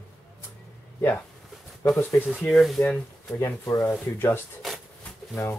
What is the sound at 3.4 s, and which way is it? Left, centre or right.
Speech, left.